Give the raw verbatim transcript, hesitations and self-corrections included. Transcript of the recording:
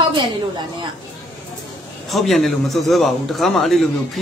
ဖောက်ပြန်နေလို့လားနင်က ဖောက်ပြန်တယ်လို့မစွပ်စွဲပါဘူး။တခါမှအဲ့ဒီလိုမျိုး။